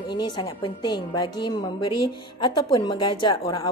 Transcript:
Ini sangat penting bagi memberi ataupun mengajak orang.